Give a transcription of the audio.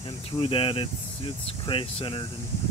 And through that, it's Christ-centered. And